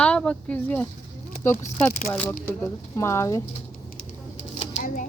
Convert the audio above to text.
Aa bak güzel. 9 kat var bak burada da. Mavi. Evet.